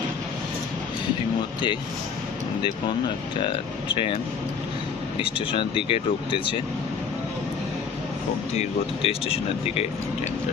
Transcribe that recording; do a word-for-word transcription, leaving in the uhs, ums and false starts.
এই মুহূর্তে দেখুন একটা ট্রেন স্টেশনের দিকে ঢুকতেছে, খুব ধীর গতিতে স্টেশনের দিকে ট্রেনটা।